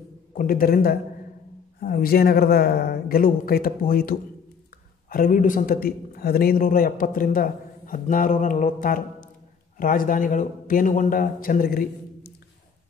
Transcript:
ಕೊಂಡಿದ್ದರಿಂದ ವಿಜಯನಗರದ ಗೆಲುವು ಕೈತಪ್ಪಿ ಹೋಯಿತು. ಅರವೀಡು ಸಂತತಿ 1570ರಿಂದ 1646. ರಾಜಧಾನಿಗಳು ಪೇನುಗೊಂಡ, ಚಂದ್ರಗಿರಿ.